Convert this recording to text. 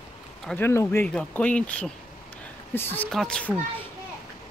I don't know where you are going to. This is cat food.